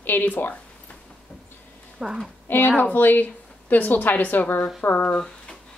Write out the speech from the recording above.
84. Wow. And hopefully this will tide us over for